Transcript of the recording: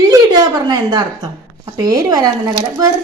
ഇടുക പറഞ്ഞാൽ എന്താ അർത്ഥം? ആ പേര് വരാൻ തന്നെ കാരണം.